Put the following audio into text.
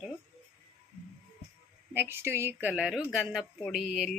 Next ఈ colour గంధపు పొడి.